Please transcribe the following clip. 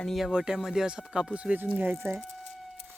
आणि या वट्यामध्ये असा कापूस वेचून घ्यायचा आहे.